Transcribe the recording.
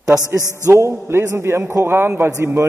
Das ist so, lesen wir im Koran, weil sie